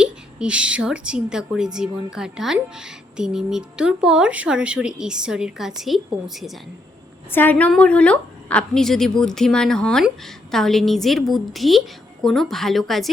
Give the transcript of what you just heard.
ঈশ্বর চিন্তা করে জীবন কাটান, তিনি মৃত্যুর পর সরাসরি ঈশ্বরের কাছেই পৌঁছে যান। 4 নম্বর হলো, আপনি যদি বুদ্ধিমান হন তাহলে নিজের বুদ্ধি কোনো ভালো কাজে।